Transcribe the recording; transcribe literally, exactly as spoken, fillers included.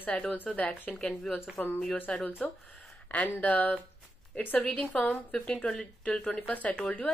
Side also, the action can be also from your side also. And uh, it's a reading from fifteen till twenty-first, I told you.